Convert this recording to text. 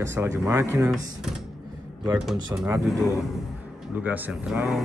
A sala de máquinas, do ar-condicionado e do gás central.